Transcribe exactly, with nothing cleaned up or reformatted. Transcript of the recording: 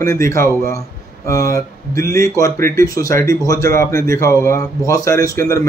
आपने देखा होगा दिल्ली कॉरपोरेटिव सोसाइटी, बहुत जगह आपने देखा होगा, बहुत सारे उसके अंदर।